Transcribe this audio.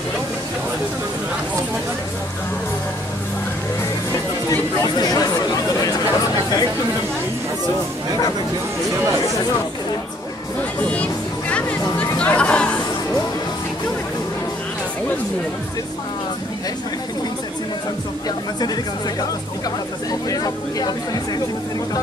Man sieht die ganze Katastrophe, Katastrophe.